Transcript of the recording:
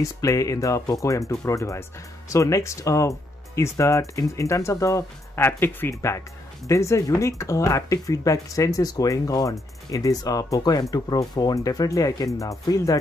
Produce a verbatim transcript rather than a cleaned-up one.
Display in the Poco M two Pro device. So next uh, is that in, in terms of the haptic feedback, there is a unique uh, haptic feedback sense is going on in this uh, Poco M two Pro phone. Definitely I can uh, feel that.